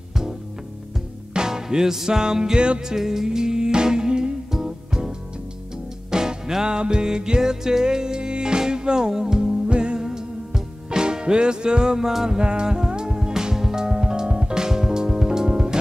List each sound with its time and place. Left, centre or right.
1.3 s music: centre
6.1 s music: centre
9.7 s music: right
9.9 s music: centre
12.4 s music: right